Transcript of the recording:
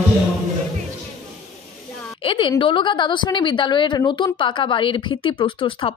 এদিন ডলুগাঁ দ্বাদশ শ্রেণী বিদ্যালয়ের নতুন পাকা বাড়ির ভিত্তি প্রস্তর স্থাপন।